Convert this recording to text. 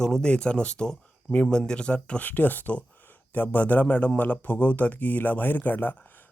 करू द्यायचा नसतो. मी मंदिराचा ट्रस्टी असतो. त्या भद्रा मॅडम मला फुगवतात की हिला बाहेर काढा.